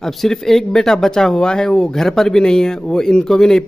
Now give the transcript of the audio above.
अब सिर्फ एक बेटा बचा हुआ है, वो घर पर भी नहीं है, वो इनको भी नहीं।